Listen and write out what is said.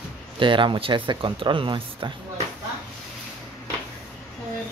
Te era mucha ese control, no está. No está.